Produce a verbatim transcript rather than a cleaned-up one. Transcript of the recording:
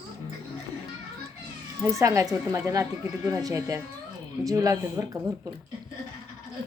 हे सांगायचं होतं, माझ्या नाती किती गुणाच्या आहेत त्या, जीव लावतात बरं का भरपूर.